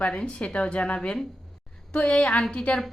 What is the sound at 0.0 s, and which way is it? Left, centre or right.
A woman's voice, left.